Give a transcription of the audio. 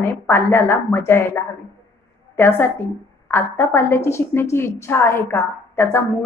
पाल्याला मजा यायला हवी. त्यासाठी आत्ता पाल्याची शिकण्याची इच्छा आहे का, त्याचा मूड.